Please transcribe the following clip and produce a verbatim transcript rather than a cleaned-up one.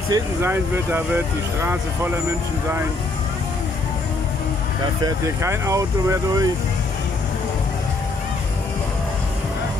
Zehnten sein wird, da wird die Straße voller Menschen sein. Da fährt hier kein Auto mehr durch.